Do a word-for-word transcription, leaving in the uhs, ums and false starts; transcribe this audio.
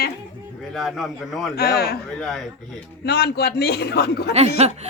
เวลานอนก็นอนแล้ว เวลาเห็น นอนกวดนี้นอนกวดนี้